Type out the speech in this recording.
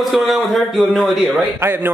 What's going on with her? You have no idea, right? I have no